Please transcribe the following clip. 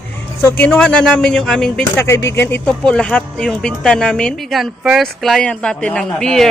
So kinuha na namin yung aming binta, kaibigan. Ito po lahat yung binta namin. Kaibigan, first client natin ng beer.